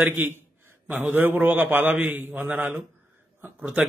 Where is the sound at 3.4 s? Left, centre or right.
Right.